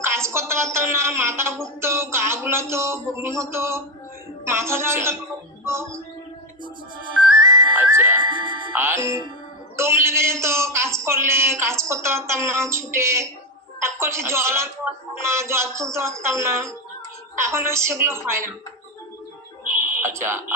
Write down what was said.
কাজ করতে পারতাম না, মাথা ঘুরতো, গা গুলাতো, বমি হতো, মাথা যন্ত্রণা হতো। আচ্ছা, আর? দম লেগে যেত কাজ করলে, কাজ করতে পারতাম না, ছুটে এক কলসি জল আনতে পারতাম না, জল তুলতে পারতাম না। এখন আর সেগুলো হয় না। আচ্ছা।